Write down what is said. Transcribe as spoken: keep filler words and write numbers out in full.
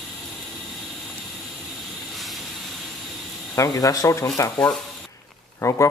咱们给它烧成蛋花儿，然后关。